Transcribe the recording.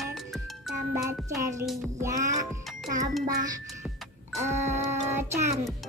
Tambah ceria, tambah cantik.